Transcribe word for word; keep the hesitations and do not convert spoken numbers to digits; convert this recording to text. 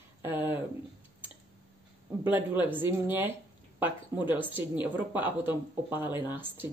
Eh, bledule v zimě, pak model střední Evropa a potom opálená střední.